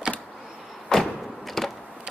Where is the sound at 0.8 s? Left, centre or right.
Centre.